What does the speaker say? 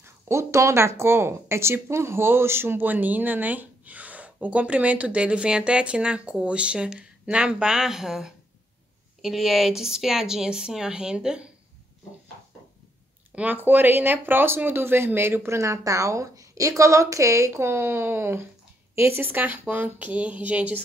O tom da cor é tipo um roxo, um bonina, né? O comprimento dele vem até aqui na coxa. Na barra, ele é desfiadinho assim, a renda. Uma cor aí, né, próximo do vermelho pro Natal. E coloquei com esse escarpão aqui, gente.